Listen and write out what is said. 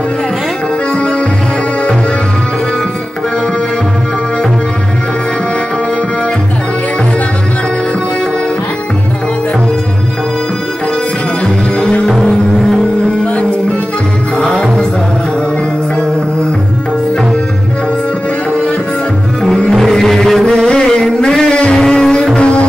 मेरे नैनों।